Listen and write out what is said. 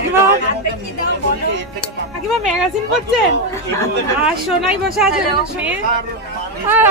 কাকিমা ম্যাগাজিন পড়ছেন, আর সোনাই বসে আছে মেয়ে। আর।